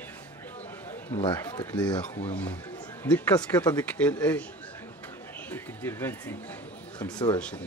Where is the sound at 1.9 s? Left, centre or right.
Left.